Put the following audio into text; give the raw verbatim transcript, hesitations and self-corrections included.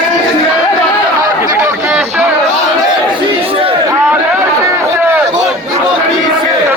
দিব কিসে? ধানের শীষে।